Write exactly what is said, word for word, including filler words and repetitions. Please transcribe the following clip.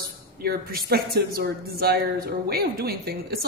your perspectives or desires or way of doing things. It's